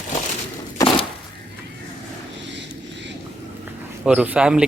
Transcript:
ஒரு ஃபேமிலி.